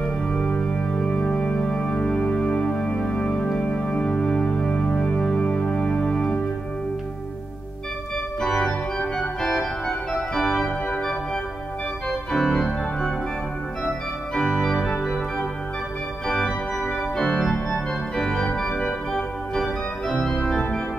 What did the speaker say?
(no speech)